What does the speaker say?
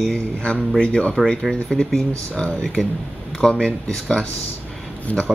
Ham radio operator in the Philippines. You can comment, discuss in the